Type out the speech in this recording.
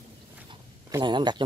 Cái này nó đặt cho.